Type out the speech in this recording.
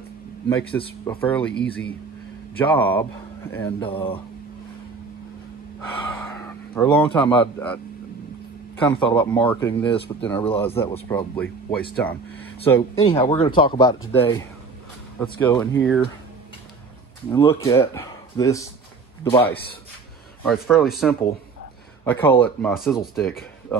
Makes this a fairly easy job. And for a long time, I kind of thought about marketing this, but then I realized that was probably a waste of time. So anyhow, we're going to talk about it today. Let's go in here and look at this device. All right, it's fairly simple. I call it my sizzle stick.